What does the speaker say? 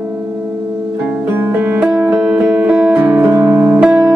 (no speech)